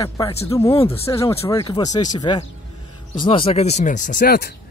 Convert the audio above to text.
Parte do mundo, seja onde for que você estiver, os nossos agradecimentos, tá certo?